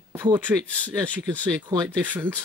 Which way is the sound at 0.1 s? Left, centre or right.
Centre.